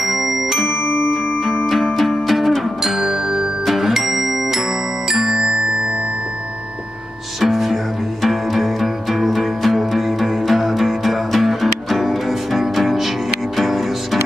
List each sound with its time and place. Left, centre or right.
0.0 s music: centre
2.0 s music: centre
7.3 s music: centre